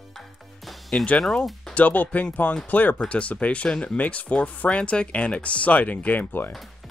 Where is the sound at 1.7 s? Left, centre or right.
Left.